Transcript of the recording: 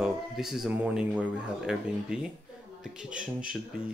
So this is a morning where we have Airbnb. The kitchen should be